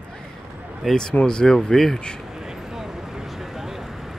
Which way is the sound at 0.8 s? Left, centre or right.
Centre.